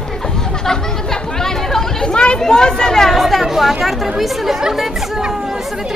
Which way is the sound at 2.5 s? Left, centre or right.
Left.